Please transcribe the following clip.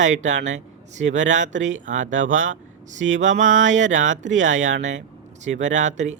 ആയിട്ടാണ് ശിവരാത്രി അഥവാ ശിവമായ രാത്രിയായാണ് ശിവരാത്രി.